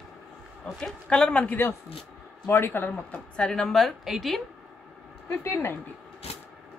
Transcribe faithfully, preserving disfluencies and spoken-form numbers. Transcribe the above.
Okay, colour మనకి ఇదే వస్తుంది, బాడీ కలర్ మొత్తం. Saree number eighteen, fifteen ninety.